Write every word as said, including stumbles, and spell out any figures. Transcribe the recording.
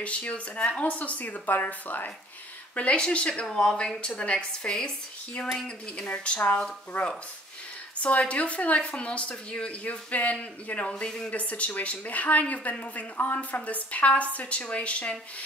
Shields, and I also see the butterfly. Relationship evolving to the next phase, healing the inner child, growth. So I do feel like for most of you, you've been, you know, leaving this situation behind. You've been moving on from this past situation.